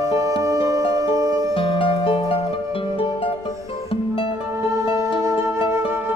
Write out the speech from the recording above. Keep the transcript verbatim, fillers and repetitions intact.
(no speech)